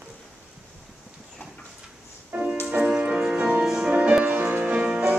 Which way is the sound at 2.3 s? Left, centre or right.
Right.